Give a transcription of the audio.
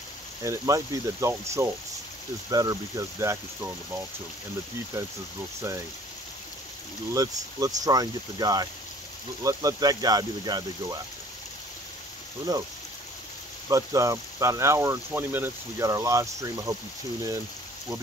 And it might be that Dalton Schultz is better because Dak is throwing the ball to him, and the defenses will say, let's try and get the guy. Let that guy be the guy they go after. Who knows? But about an hour and 20 minutes, we got our live stream. I hope you tune in. We'll be